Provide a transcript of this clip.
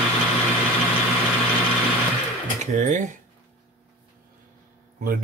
Okay. I'm going to